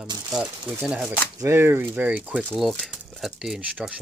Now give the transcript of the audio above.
But we're going to have a very, very quick look at the instruction.